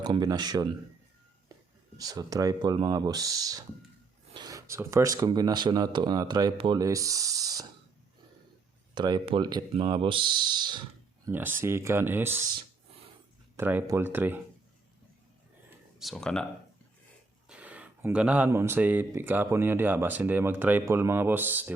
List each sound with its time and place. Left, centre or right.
0.0 s speech: centre
2.0 s speech: centre
9.0 s speech: centre
13.6 s speech: centre
16.0 s speech: centre
17.5 s speech: centre